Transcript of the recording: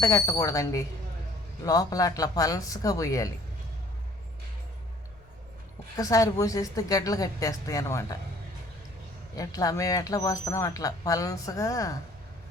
కట్టకూడదండి, లోపల అట్లా పల్సగా పోయాలి. ఒక్కసారి పోసేస్తే గడ్డలు కట్టేస్తాయి అన్నమాట. ఎట్లా మేము ఎట్లా పోస్తున్నాం అట్లా పల్సగా.